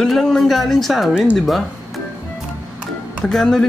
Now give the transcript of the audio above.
Doon lang nanggaling sa amin, di ba? Taga-ano.